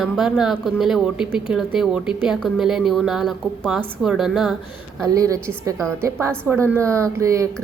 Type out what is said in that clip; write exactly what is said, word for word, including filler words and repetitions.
ನಂಬರ್ನ ಹಾಕಿದ್ಮೇಲೆ O T P ಕೇಳುತ್ತೆ. O T P ಹಾಕಿದ್ಮೇಲೆ ನೀವು ನಾಲ್ಕು ಪಾಸ್ವರ್ಡನ್ನು ಅಲ್ಲಿ ರಚಿಸಬೇಕಾಗುತ್ತೆ. ಪಾಸ್ವರ್ಡನ್ನು ಕ್ರಿಯೇ.